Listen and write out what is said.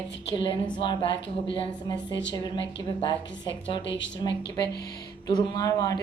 Fikirleriniz var. Belki hobilerinizi mesleğe çevirmek gibi, belki sektör değiştirmek gibi durumlar var.